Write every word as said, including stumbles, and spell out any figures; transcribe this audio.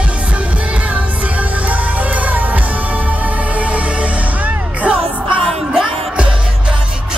Something else you like. 'Cause I'm that good.